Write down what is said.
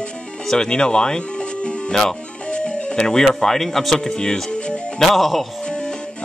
So is Nina lying? No. Then we are fighting? I'm so confused. No!